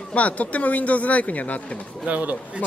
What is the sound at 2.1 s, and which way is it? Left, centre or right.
Speech, right.